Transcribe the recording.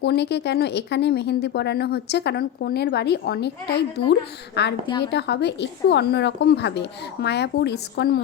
কনেকে কেন এখানে মেহেন্দি পরানো হচ্ছে, কারণ কনের বাড়ি অনেকটাই দূর আর বিয়েটা হবে একটু অন্যরকমভাবে। মায়াপুর ইস্কন।